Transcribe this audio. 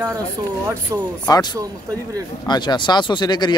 1100, 800, 700 मुख्तलिफ रेट है। अच्छा, 700 से लेकर।